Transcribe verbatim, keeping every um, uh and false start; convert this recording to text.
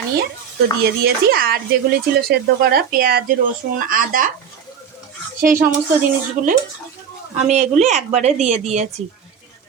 বানিয়ে তো দিয়ে দিয়েছি। আর যেগুলি ছিল সেদ্ধ করা পেঁয়াজ, রসুন, আদা, সেই সমস্ত জিনিসগুলি আমি এগুলি একবারে দিয়ে দিয়েছি।